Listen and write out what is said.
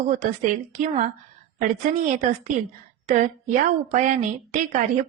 होत असेल किंवा अडचणी येत असतील तर या उपायाने ते कार्य.